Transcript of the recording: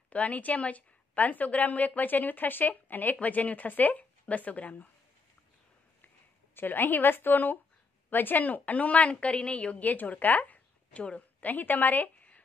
તો આની જેમ જ 500 ગ્રામનું એક વજનિયું થશે અને એક વજનિયું થશે 200 ગ્રામનું. ચલો, અહીં વસ્તુઓનું વજનનું અનુમાન કરીને યોગ્ય જોડકા જોડો. તો અહીં તમારે